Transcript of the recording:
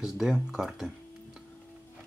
SD карты.